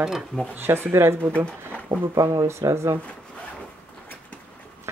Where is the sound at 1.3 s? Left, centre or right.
Left.